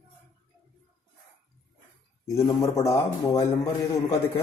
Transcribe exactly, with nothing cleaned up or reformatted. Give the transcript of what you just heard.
ये जो नंबर पड़ा मोबाइल नंबर, ये तो उनका दिखा।